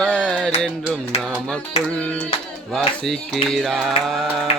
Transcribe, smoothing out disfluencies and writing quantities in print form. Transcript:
என்றும் நமக்குள் வாசிக்கிறார்.